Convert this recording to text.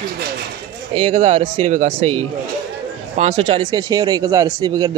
1080 रुपये का, सही। 540 के 6 और 1080 रुपये के।